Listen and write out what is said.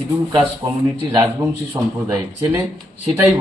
Schedule caste community Rajbanshi সম্প্রদায়ের ছেলে, সেটাই।